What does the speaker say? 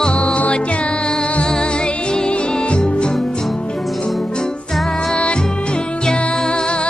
ใจ สัญญา